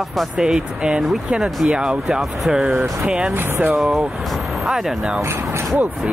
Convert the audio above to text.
8:30 and we cannot be out after 10, so I don't know. We'll see.